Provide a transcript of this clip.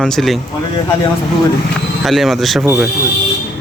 Ceiling হালিয়া মাদ্রাসা পূবে।